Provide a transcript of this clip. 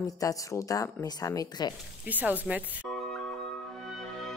ამით დასრულდა მესამე დღე. ვისაუზმეთ.